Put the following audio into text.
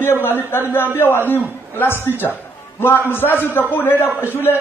Mwalimu, na nimeambia walimu, class teacher, mzazi utakuwa unaenda kwa shule.